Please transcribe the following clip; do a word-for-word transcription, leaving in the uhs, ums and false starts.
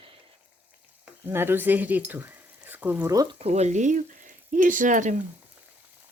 На розігріту сковородку олію і жаримо.